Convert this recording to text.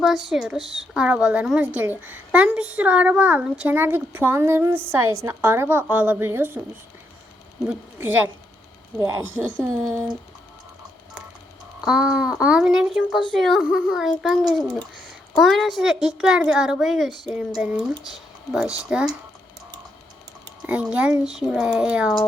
Basıyoruz. Arabalarımız geliyor. Ben bir sürü araba aldım. Kenardaki puanlarınız sayesinde araba alabiliyorsunuz. Bu güzel. Aa, abi ne biçim kasıyor. Ekran gözükmüyor. Oyuna size ilk verdiği arabayı göstereyim ben ilk başta. Yani gel şuraya ya.